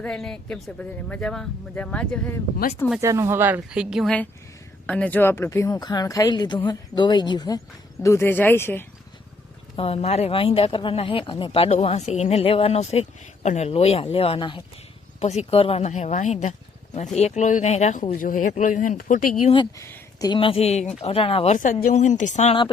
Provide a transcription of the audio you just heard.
બધાને કેમ છે? બધાને મજામાં? મજામાં જ હે. મસ્ત મજાનું હવાર થઈ ગયું હે. અને જો આપણે ભીહું ખાણ ખાઈ લીધું હે, દોવાઈ ગયું હે, દૂધે જાય છે. હવે મારે વાહિંદા કરવાના હે અને પાડો વાંસે એને લેવાનો છે અને લોયા લેવાના હે, પછી કરવાના હે વાહિંદા. એમાંથી એક લોયું ત્યાં રાખવું જોઈએ. એક લોયું હે ને ફૂટી ગયું હે ને, તે એમાંથી અટાણા વરસાદ જેવું હે ને તે સાણ આપણે.